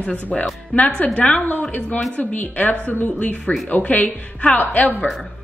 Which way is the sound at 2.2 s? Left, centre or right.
Left.